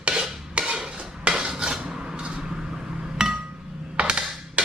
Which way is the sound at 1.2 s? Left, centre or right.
Right.